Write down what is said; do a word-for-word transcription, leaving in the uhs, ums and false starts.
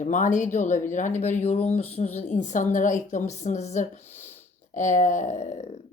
Manevi de olabilir. Hani böyle yorulmuşsunuzdur, insanlara ayıklamışsınızdır. Ee,